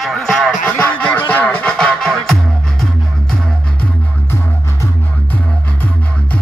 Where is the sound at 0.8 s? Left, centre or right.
Left.